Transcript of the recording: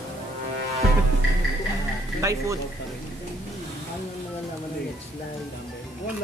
Thai food. Ano malalaman ng next line?